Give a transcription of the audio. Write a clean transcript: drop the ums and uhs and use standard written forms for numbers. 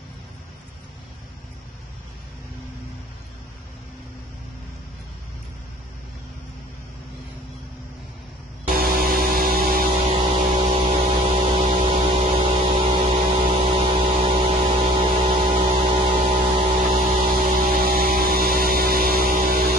(no speech)